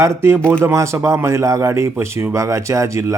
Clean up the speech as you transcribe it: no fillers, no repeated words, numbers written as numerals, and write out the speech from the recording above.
भारतीय बौद्ध महासभा महिला आघाडी पश्चिम विभागाच्या जिल्हा.